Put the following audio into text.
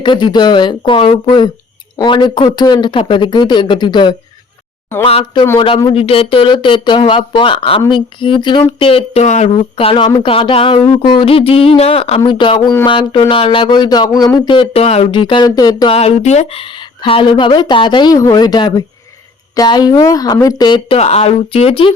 দিতে হবে। করার পরে অনেকক্ষণ তারপরে ঢেকে দিতে হবে। মাংস মোটামুটি তেতো হলো। তেতো হওয়ার পর আমি কি দিলাম? তেতো আলু। কারণ আমি কাঁচা আলু করে দিই না, আমি তখন মাংস রান্না করি তখন আমি তেতো আলু দিই, কারণ তেতো আলু দিয়ে ভালোভাবে তাড়াতাড়ি হয়ে যাবে। তাই হোক আমি তেতো আলু দিয়েছি।